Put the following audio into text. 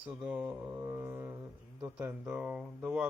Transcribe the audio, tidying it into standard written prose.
Do.